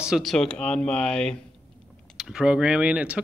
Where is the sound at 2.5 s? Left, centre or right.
Centre.